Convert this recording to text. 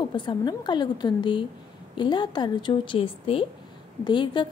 ఉపశమనం కలుగుతుంది. ఇలా తరచూ చేస్తే దీర్ఘ.